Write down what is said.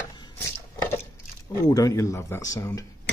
Oh, don't you love that sound?